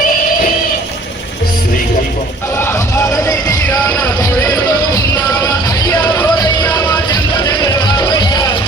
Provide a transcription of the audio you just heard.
శ్రీకల్పం.